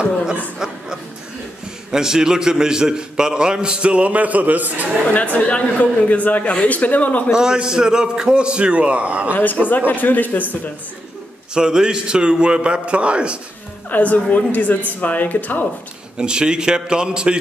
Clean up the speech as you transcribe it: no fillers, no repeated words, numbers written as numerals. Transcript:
Glaubens. And she looked at me and said, "But I'm still a Methodist." Und hat sie mich angeguckt und gesagt, aber ich bin immer noch Methodistin. I said, "Of course you are." Dann habe ich gesagt, natürlich bist du das. So these two were baptized. Also wurden diese zwei getauft. And she kept on teaching.